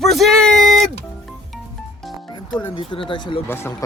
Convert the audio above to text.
Proceed! Ayan tol, nandito na tayo sa loob ng